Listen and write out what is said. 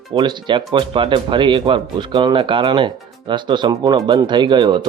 Police checkpost પાસે ફરી એકવાર ભૂસ્ખલનના કારણે રસ્તો સંપૂર્ણ બંધ થઈ ગયો હતો.